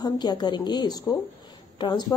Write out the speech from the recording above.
हम क्या करेंगे, इसको ट्रांसफर।